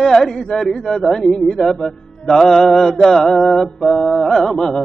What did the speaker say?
రి స రి స ద ని ని ద ప the the ప మ.